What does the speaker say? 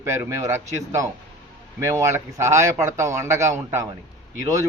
చెప్పారు, మేము రక్షిస్తాం, మేము వాళ్ళకి సహాయపడతాం, అండగా ఉంటామని. ఈరోజు.